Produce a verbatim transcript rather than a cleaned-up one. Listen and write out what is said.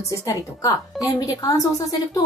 したりとか、天日で乾燥させると。